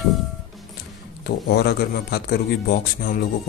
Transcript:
तो और अगर मैं बात करूँ कि बॉक्स में हम लोगों को।